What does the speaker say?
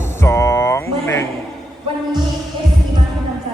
สอง หนึ่ง วันนี้ FC มาให้กำลังใจ